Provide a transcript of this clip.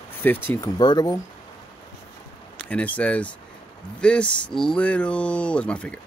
15 convertible. And it says this little, where's my finger?